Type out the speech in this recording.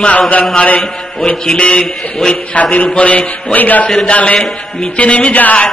উড়ান মারে, ওই চিলে ওই ছাদের উপরে ওই গাছের ডালে নিচে নেমে যায়।